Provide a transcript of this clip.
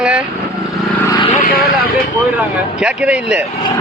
கேட்கவே இல்லை, அப்படியே போயிடுறாங்க. கேட்கவே இல்லை.